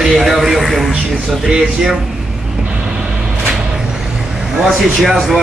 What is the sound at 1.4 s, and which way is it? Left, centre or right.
Speech, centre.